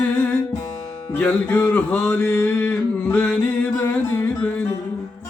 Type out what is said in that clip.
Gel gör halim beni, beni, beni.